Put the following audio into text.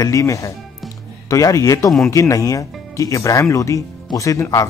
दिल्ली में है। तो यार ये तो मुमकिन नहीं है कि इब्राहिम लोदी उसी दिन आगरा।